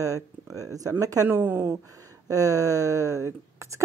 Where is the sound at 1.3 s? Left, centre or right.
Right.